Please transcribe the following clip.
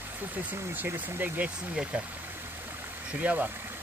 Su sesinin içerisinde geçsin yeter. Şuraya bak.